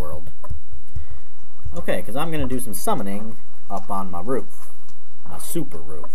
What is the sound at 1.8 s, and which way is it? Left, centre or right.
Speech, centre.